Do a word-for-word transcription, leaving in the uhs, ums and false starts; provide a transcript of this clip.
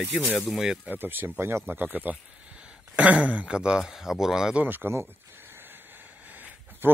Найти, но я думаю, это всем понятно, как это, когда оборванное донышко. Ну,